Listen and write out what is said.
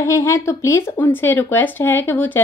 रहे हैं तो प्लीज़ उनसे रिक्वेस्ट है कि वो।